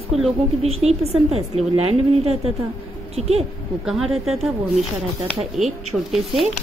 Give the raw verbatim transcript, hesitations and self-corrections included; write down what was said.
उसको लोगों के बीच नहीं पसंद था, इसलिए वो लैंड में नहीं रहता था। ठीक है, वो कहाँ रहता था? वो हमेशा रहता था एक छोटे से।